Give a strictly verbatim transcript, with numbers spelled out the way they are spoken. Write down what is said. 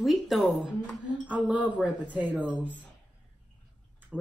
Sweet though. Mm-hmm. I love red potatoes.